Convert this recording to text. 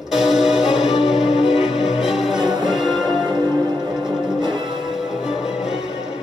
(no speech)